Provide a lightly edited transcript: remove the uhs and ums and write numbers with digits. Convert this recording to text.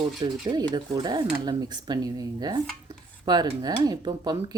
போட்டுக்கிட்டு இதை கூட நல்லா மிக்ஸ் பண்ணி வைங்க. பாருங்கள், இப்போ பம்கின்.